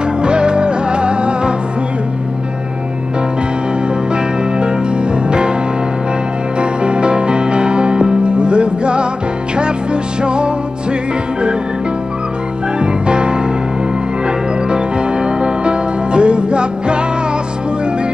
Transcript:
The way I feel. They've got catfish on the table. They've got gospel in the